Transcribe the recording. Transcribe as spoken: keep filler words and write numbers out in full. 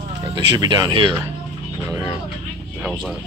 Right, they should be down here. Over here. What the hell's that?